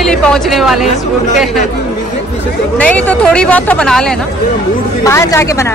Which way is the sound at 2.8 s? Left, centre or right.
Centre.